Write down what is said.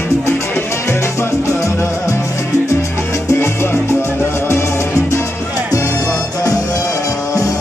El Batará, el Batará, el Batará.